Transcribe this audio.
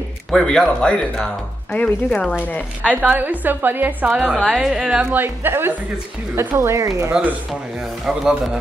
Wait, we got to light it now. Oh yeah, we do got to light it. I thought it was so funny. I saw it online and I'm like, that was That's hilarious. I think it's cute. I thought it was funny, yeah. I would love that.